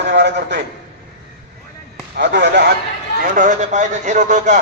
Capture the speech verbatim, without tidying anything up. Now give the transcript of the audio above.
निवारा करतोय. आदू याला हात चेंडू हवे ते पायाचा झेल होतोय का?